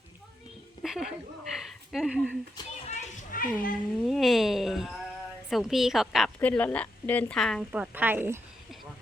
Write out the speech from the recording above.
นี่ส่งพี่เขากลับขึ้นรถละ เดินทางปลอดภัย